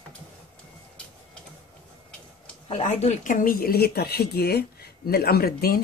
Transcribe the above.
هلا هدول الكمية اللي هي طرحية من القمر الدين.